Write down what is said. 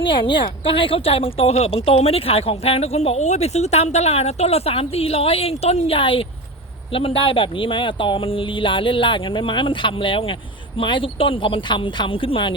เนี่ยก็ให้เข้าใจบางโตเหอะบางโตไม่ได้ขายของแพงนะคนบอกโอ้ยไปซื้อตามตลาดนะต้นละ300-400เองต้นใหญ่ แล้วมันได้แบบนี้ไหมอะตอมันลีลาเล่นลากงั้นไหมไม้มันทำแล้วไงไม้ทุกต้นพอมันทำขึ้นมา